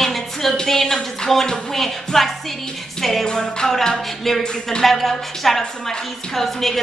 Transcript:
Until then, I'm just going to win. Fly City, say they want a photo. Lyric is the logo. Shout out to my East Coast niggas.